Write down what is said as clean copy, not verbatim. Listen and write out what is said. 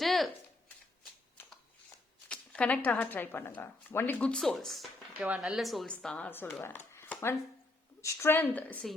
Connect ஆக try பண்ணுங்க. Only good souls, ஓகேவா? நல்ல சோல்ஸ் தான் சொல்லுவேன். One strength.